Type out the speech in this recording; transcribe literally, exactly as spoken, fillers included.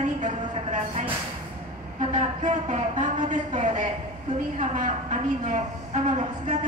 にご乗車ください。また、京都丹後鉄道で久美浜、網野、天橋立。